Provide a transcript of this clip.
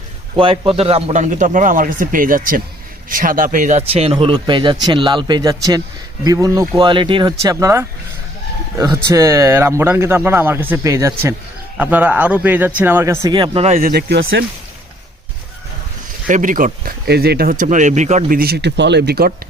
কয়েক পদের রামবুটান কিন্তু আপনারা আমার কাছে পেয়ে যাচ্ছেন। সাদা পেয়ে যাচ্ছেন, হলুদ পেয়ে যাচ্ছেন, লাল পেয়ে যাচ্ছেন, বিভিন্ন কোয়ালিটির হচ্ছে আপনারা হচ্ছে রামবুটান কিন্তু আপনারা আমার কাছে পেয়ে যাচ্ছেন। আপনারা আরও পেয়ে যাচ্ছেন আমার কাছ থেকে আপনারা এই যে দেখতে পাচ্ছেন এব্রিকট, এই যে এটা হচ্ছে আপনার এব্রিকট, বিদেশি একটি ফল এব্রিকট।